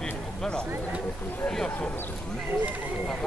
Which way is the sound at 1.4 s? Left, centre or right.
Centre.